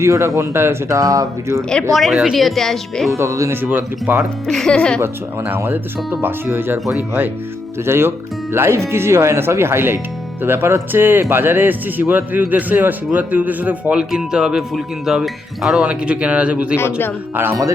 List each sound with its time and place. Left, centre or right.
0.0 s speech: right
0.9 s speech: right
1.9 s speech: centre
3.1 s speech: right
3.5 s speech: right
4.4 s speech: centre
4.9 s speech: right
5.5 s speech: right
7.9 s a man's voice: right
14.0 s speech: centre
15.9 s a man's voice: right
16.7 s a man's voice: left